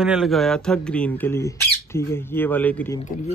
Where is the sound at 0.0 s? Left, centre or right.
Centre.